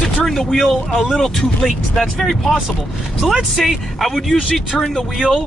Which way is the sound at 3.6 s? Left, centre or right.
Centre.